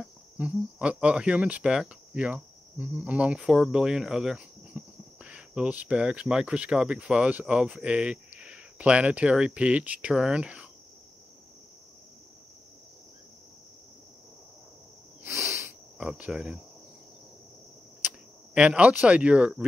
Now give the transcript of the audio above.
Mm-hmm. A human speck, yeah. Mm-hmm. Among 4 billion other little specks, microscopic fuzz of a planetary peach turned outside in. And outside your